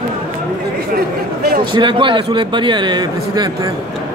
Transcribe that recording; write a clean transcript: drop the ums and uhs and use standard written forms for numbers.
Ci ragguaglia sulle barriere, Presidente?